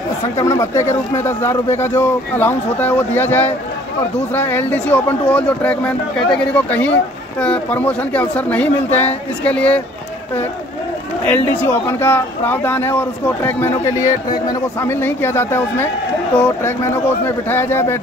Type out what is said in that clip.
संक्रमण भत्ते के रूप में 10,000 रुपये का जो अलाउंस होता है वो दिया जाए। और दूसरा LDC open to all जो ट्रैकमैन कैटेगरी को कहीं प्रमोशन के अवसर नहीं मिलते हैं, इसके लिए एलडीसी ओपन का प्रावधान है और उसको ट्रैकमैनों के लिए ट्रैकमैनों को शामिल नहीं किया जाता है उसमें, तो ट्रैकमैनों को उसमें बिठाया जाए।